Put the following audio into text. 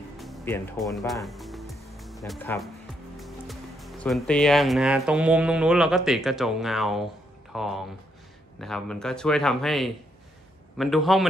เปลี่ยนโทนบ้าง นะครับ ส่วนเตียงนะฮะตรงมุมตรงนู้นเราก็ติดกระจกเงาทอง นะครับ มันก็ช่วยทำให้ มันดูห้องมัน